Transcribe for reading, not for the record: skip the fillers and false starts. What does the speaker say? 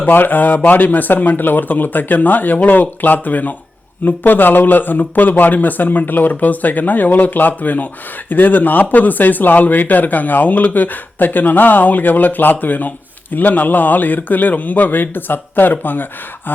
பாடி மெஷர்மெண்ட்டில் ஒருத்தவங்களுக்கு தைக்கணும்னா எவ்வளோ கிளாத் வேணும்? 30 அளவில் 30 பாடி மெஷர்மெண்ட்டில் ஒரு ப்ளவுஸ் தைக்கணும்னா எவ்வளோ கிளாத் வேணும்? இதே இது 40 சைஸில் ஆள் வெயிட்டாக இருக்காங்க, அவங்களுக்கு தைக்கணும்னா அவங்களுக்கு எவ்வளோ கிளாத் வேணும்? இல்லை நல்ல ஆள் இருக்கிறதுலே ரொம்ப வெயிட்டு சத்தாக இருப்பாங்க.